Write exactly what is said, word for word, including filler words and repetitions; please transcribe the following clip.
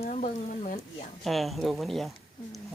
เบิ่งมันเหมือนเอียง เออดูมันเอียง อืม